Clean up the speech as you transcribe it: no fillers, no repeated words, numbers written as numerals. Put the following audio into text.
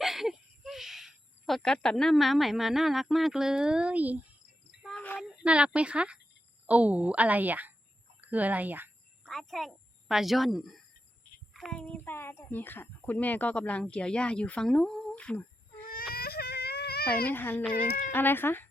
โฟกัสตัดหน้าม้าใหม่มาน่ารักมากเลย น่ารักไหมคะ โอ้อะไรอ่ะ คืออะไรอ่ะ ปลาช่อน ปลาย่อน เคยมีปลาด้วย นี่ค่ะ คุณแม่ก็กำลังเกี่ยวหญ้าอยู่ฝั่งนู้นไปไม่ทันเลย อะไรคะ?